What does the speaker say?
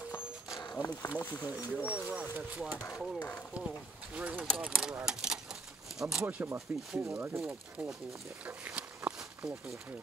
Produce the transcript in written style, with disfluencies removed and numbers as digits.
I'm as much as I can go. You're on a rock, that's why. Hold on, hold on. Right on top of the rock. I'm pushing my feet too, though. Pull up a little bit. Pull up a little here.